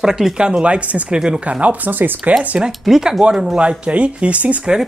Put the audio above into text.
Para clicar no like e se inscrever no canal, porque senão você esquece, né? Clica agora no like aí e se inscreve.